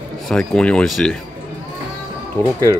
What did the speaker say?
最高に美味しい。とろける。